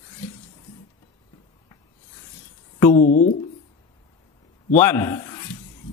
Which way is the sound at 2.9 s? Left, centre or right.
Left.